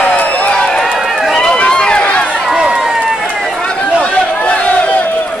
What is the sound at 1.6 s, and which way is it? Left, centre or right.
Run, left.